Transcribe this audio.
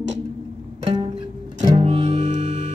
(no speech)